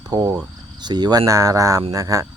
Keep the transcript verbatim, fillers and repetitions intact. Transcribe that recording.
โพศรีวนารามนะฮะ